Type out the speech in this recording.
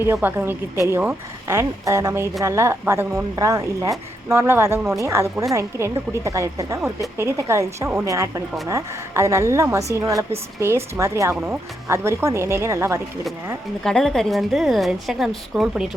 Video பார்க்குறவங்களுக்கு தெரியும். And நம்ம இது நல்லா வதங்கணுன்றா இல்லை, நார்மலாக வதங்கினோடனே அது கூட நான் இன்றைக்கி 2 குட்டி தக்காளி எடுத்திருக்கேன். ஒரு பெரிய தக்காளி இருந்துச்சுன்னா ஒன்று ஆட் பண்ணிக்கோங்க. அது நல்லா மசியணும், நல்லா பேஸ்ட் மாதிரி ஆகணும். அது வரைக்கும் அந்த எண்ணெயிலே நல்லா வதக்கி விடுங்க. இந்த கடலைக்கறி வந்து இன்ஸ்டாகிராம் ஸ்க்ரோல் பண்ணிட்டு.